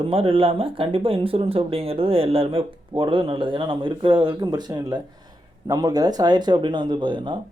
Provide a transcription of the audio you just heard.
அது மாதிரி இல்லாமல் கண்டிப்பாக இன்சூரன்ஸ் அப்படிங்கிறது எல்லாருமே போடுறது நல்லது. ஏன்னா நம்ம இருக்கிற வரைக்கும் பிரச்சனை இல்லை. நம்மளுக்கு ஏதாச்சும் ஆயிடுச்சு அப்படின்னு வந்து பார்த்தீங்கன்னா.